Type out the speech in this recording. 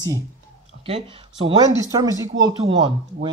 Okay, so when this term is equal to 1,